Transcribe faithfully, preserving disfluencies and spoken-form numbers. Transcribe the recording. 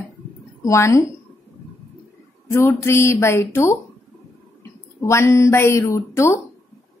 One, root three by two, one by root two.